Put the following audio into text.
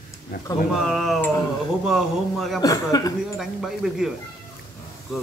Hôm em gặp chú Nghĩa đánh bẫy bên kia vậy.